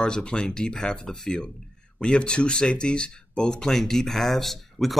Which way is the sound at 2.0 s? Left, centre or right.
Left.